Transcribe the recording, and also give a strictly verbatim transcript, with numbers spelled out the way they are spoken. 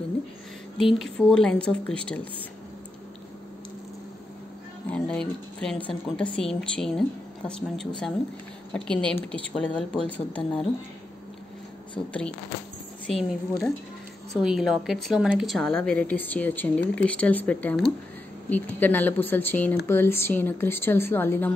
ఉంది. దీనికి four lines of crystals. And ఇవి ఫ్రెండ్స్ అనుకుంటా, same chain first మనం చూసాము, బట్ కింద ఏం పెట్టించుకోలేదు వాళ్ళు, పర్ల్స్ వద్దన్నారు. So three same ఇవి కూడా. సో ఈ లాకెట్స్లో మనకి చాలా వెరైటీస్ చేయొచ్చండి. ఇవి క్రిస్టల్స్ పెట్టాము. వీటికి ఇక్కడ నల్ల పూసల chain, pearls chain, క్రిస్టల్స్లో అల్లిన.